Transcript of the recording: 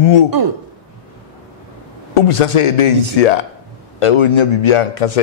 Wuo. Wobisa sɛ yɛ dɛn nti a, ɛwɔ nya biribi anka sɛ.